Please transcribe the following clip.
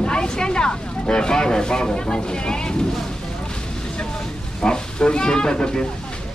来1000的。 58585858。好，这1000在这边。